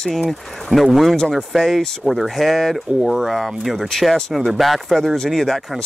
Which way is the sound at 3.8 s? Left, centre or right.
Centre.